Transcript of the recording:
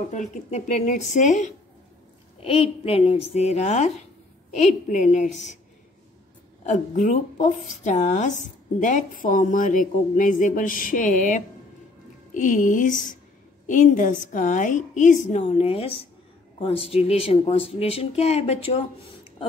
Total कितने planets है? 8 planets. There are 8 planets. A group of stars that form a recognizable shape is in the sky is known as constellation. Constellation क्या है बच्चों?